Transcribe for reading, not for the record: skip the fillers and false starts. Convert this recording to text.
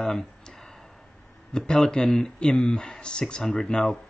The Pelikan M600. Now,